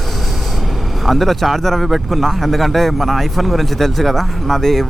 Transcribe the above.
అందులో చార్జర్ అవి పెట్టుకున్నా, ఎందుకంటే మన ఐఫోన్ గురించి తెలుసు కదా, నాది.